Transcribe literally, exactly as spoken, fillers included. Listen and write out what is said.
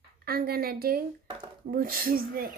I'm gonna do, which is the